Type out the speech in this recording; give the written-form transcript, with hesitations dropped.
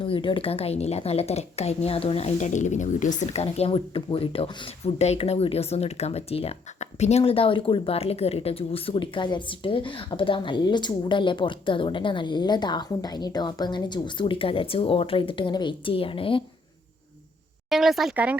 Video എടുക്കാൻ കഴിഞ്ഞില്ല, നല്ല തിരക്കായിരുന്നു. അതുകൊണ്ട് അതിന്റെ ഇടയിൽ പിന്നെ വീഡിയോസ് എടുക്കാനൊക്കെ ഞാൻ വിട്ടുപോയി കേട്ടോ. ഫുഡ് കഴിക്കണ വീഡിയോസൊന്നും എടുക്കാൻ പറ്റിയില്ല. പിന്നെ ഞങ്ങളിതാ ഒരു കുൾബാറിൽ കയറിയിട്ട് ജ്യൂസ് കുടിക്കാൻ വിചാരിച്ചിട്ട്. അപ്പോൾ ഇതാ നല്ല ചൂടല്ലേ പുറത്ത്, അതുകൊണ്ട് തന്നെ നല്ല ദാഹം ഉണ്ടായിന് കേട്ടോ. അപ്പോൾ ഇങ്ങനെ ജ്യൂസ് കുടിക്കാൻ വിചാരിച്ച് ഓർഡർ ചെയ്തിട്ട് ഇങ്ങനെ വെയിറ്റ് ചെയ്യാണ്. ഞങ്ങൾ സൽക്കാരം.